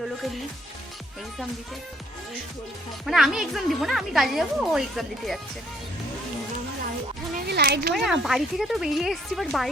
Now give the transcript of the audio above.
লোলোকে নিয়ে এক্সাম দিতে, মানে আমি এক্সাম দিব না, আমি কাজে যাবো, ও এক্সাম দিতে যাচ্ছে। মানে বাড়ি থেকে তো বেরিয়ে এসেছি, বাট বাড়ি।